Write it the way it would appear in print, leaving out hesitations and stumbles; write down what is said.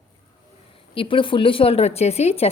ఇప్పుడు full shoulder వచ్చేసి chest.